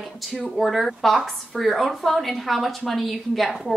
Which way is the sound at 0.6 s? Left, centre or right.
Centre.